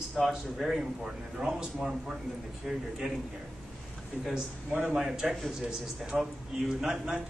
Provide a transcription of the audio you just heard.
Talks are very important, and they're almost more important than the care you're getting here. Because one of my objectives is to help you not